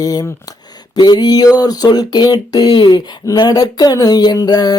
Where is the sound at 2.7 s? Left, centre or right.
Left.